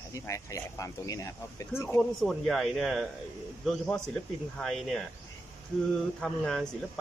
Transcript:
อธิบายขยายความตรงนี้นะครับเพราะเป็น คือคนส่วนใหญ่เนี่ยโดยเฉพาะศิลปินไทยเนี่ย คือทำงานศิลปะ